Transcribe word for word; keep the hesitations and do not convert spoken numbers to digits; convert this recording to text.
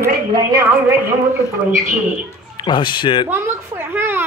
Ready right now. I'm ready. I'm looking for this kid. Oh shit. Well, I'm looking for it. Huh?